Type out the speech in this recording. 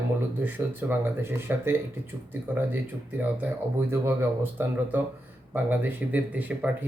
মূল উদ্দেশ্য হচ্ছে বাংলাদেশের সাথে একটি চুক্তি করা, যে চুক্তির আওতায় অবৈধভাবে অবস্থানরত বাংলাদেশিদের দেশে পাঠিয়ে।